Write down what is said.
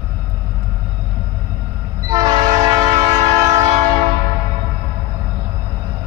(no speech)